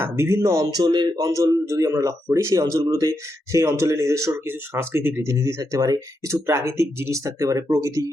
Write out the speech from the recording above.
বিভিন্ন অঞ্চল যদি আমরা লক্ষ্য করি, সেই অঞ্চলগুলোতে সেই অঞ্চলের নিজস্ব কিছু সাংস্কৃতিক রীতিনীতি থাকতে পারে, কিছু প্রাকৃতিক জিনিস থাকতে পারে, প্রকৃতি।